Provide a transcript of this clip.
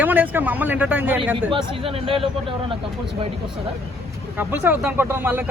ఏమన్నా వేసుకో, మమ్మల్ని ఎంటర్టైన్ చేయండి అంతే. Big boss season end అయ్యే లోపల ఎవరైనా కపుల్స్ బయటికి వస్తారా? కపుల్సే వద్దనుకుంటున్నాం మళ్ళీ.